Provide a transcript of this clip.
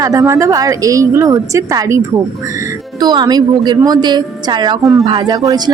রাধা মাধব, আর এইগুলো হচ্ছে তারই ভোগ। তো আমি ভোগের মধ্যে 4 রকম ভাজা করেছিলাম।